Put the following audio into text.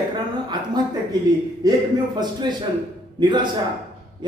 लेकरानं आत्महत्या केली, एकमेव फ्रस्ट्रेशन, निराशा.